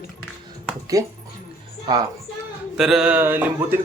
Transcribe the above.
Okay. हां, तर लिंबू तेन.